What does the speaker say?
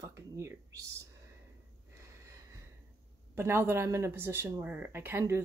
Fucking years. But now that I'm in a position where I can do